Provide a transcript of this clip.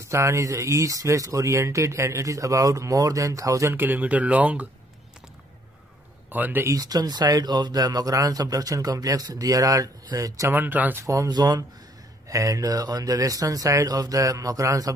Pakistan is east-west oriented and it is about more than 1000 km long. On the eastern side of the Makran subduction complex there are Chaman transform zone, and on the western side of the Makran